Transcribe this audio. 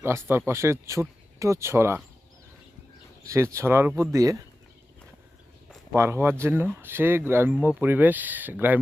রাস্তার পাশে ছোট্ট ছড়া, সেই ছড়ার উপর দিয়ে পার হওয়ার জন্য সে গ্রাম্য পরিবেশ, গ্রাম্য।